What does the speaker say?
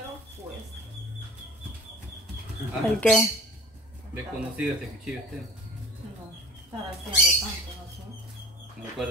Pues. ¿El qué? ¿Ve conocido este cuchillo usted? No, estar haciendo tanto así. No recuerdo.